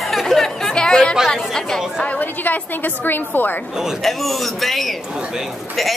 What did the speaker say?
Scary and funny. Okay. All right, what did you guys think of Scream 4? That movie was banging. It was banging. The